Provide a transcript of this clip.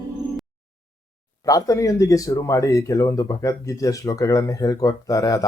ಪ್ರಾರ್ಥನೆಯೊಂದಿಗೆ ಶುರು ಮಾಡಿ ಕೆಲವೊಂದು ಭಗವದ್ಗೀತೆಯ ಶ್ಲೋಕಗಳನ್ನು ಹೇಳ್ಕೊಡ್ತಾರೆ.